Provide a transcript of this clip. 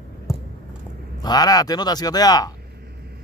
あら、手の出し方や。